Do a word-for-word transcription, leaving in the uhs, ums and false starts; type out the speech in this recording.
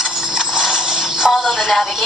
Follow the navigation.